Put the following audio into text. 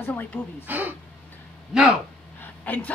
Doesn't like boobies. No! And